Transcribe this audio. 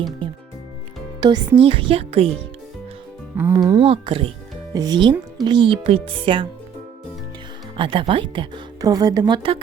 То сніг який? Мокрий, він ліпиться. А давайте проведемо так.